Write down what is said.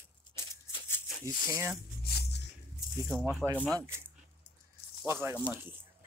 You can. You can walk like a monk. Walk like a monkey.